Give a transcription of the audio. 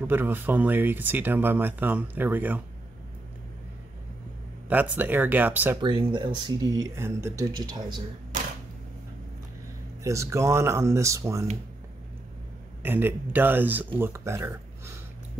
Little bit of a foam layer, you can see it down by my thumb. There we go. That's the air gap separating the LCD and the digitizer. It is gone on this one, and it does look better.